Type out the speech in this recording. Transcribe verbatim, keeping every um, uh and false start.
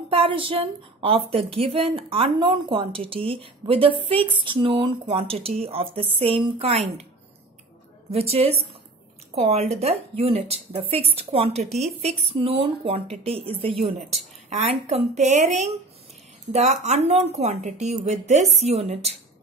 Comparison of the given unknown quantity with a fixed known quantity of the same kind, which is called the unit. The fixed quantity, fixed known quantity is the unit, and comparing the unknown quantity with this unit.